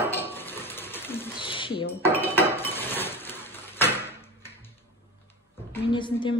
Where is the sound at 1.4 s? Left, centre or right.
Left.